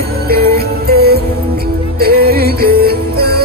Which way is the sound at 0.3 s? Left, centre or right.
Right.